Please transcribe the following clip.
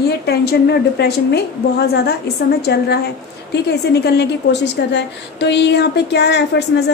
ये टेंशन में और डिप्रेशन में बहुत ज़्यादा इस समय चल रहा है, ठीक है, इसे निकलने की कोशिश कर रहा है। तो ये यहाँ पे क्या एफर्ट्स नज़र